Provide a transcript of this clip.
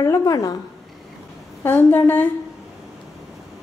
വെള്ളം വേണോ? അതെന്താണ്?